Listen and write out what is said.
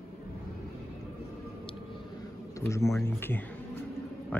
Тоже маленький.